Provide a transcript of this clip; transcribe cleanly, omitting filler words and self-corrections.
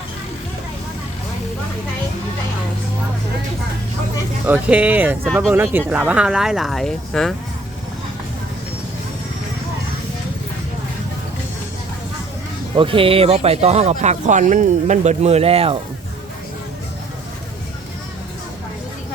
โอเคสำหรับเบิ่งนักกินตลาดว่าห้าวหลายหลายฮะ โอเคบ่ไปต่อห้องกับพักผ่อนมันเบิดมือแล้ว